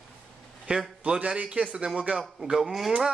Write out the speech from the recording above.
Here, blow Daddy a kiss and then we'll go. We'll go, mwah.